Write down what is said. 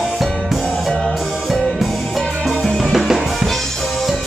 (no speech)